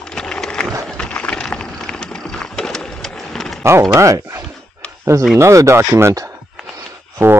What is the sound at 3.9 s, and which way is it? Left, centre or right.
Speech, right.